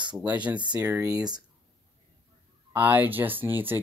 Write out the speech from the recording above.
Legend Series. I just need to